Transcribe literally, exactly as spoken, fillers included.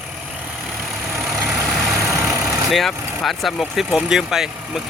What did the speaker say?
นี่ครับผานสมกที่ผมยืมไปเมื่อกี้